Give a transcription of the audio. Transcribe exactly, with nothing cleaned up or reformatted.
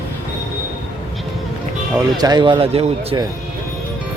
આ ઓલું ચાયવાલા જેવું જ છે.